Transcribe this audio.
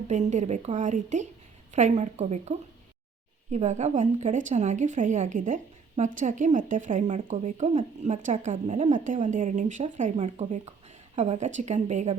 ಬೆಂದಿರಬೇಕು, ಆ ರೀತಿ ಫ್ರೈ ಮಾಡ್ಕೋಬೇಕು. ಇವಾಗ ಒಂದು ಕಡೆ ಚೆನ್ನಾಗಿ ಫ್ರೈ ಆಗಿದೆ. ಮಗ್ಚಾಕಿ ಮತ್ತೆ ಫ್ರೈ ಮಾಡ್ಕೋಬೇಕು. ಮತ್ತು ಮಗ್ಚಾಕಾದ್ಮೇಲೆ ಮತ್ತೆ 1-2 ನಿಮಿಷ ಫ್ರೈ ಮಾಡ್ಕೋಬೇಕು. ಆವಾಗ ಚಿಕನ್ ಬೇಗ.